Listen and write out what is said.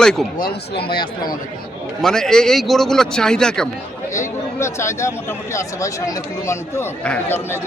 আলাইকুম। ওয়ালাইকুম আসসালাম ভাই, আসসালামু আলাইকুম। মানে এই গরুগুলোর চাহিদা কেমন? এই গরুগুলো চাহিদা মোটামুটি আছে ভাই, সামনে কুরবানি তো, এই কারণে।